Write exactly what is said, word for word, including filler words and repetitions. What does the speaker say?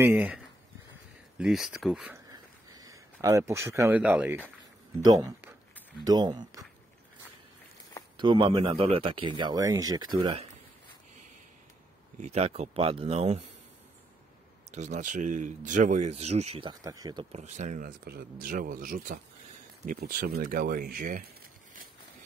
Listków, ale poszukamy dalej. Dąb, dąb. Tu mamy na dole takie gałęzie, które i tak opadną. To znaczy drzewo je zrzuci, tak, tak się to profesjonalnie nazywa, że drzewo zrzuca niepotrzebne gałęzie.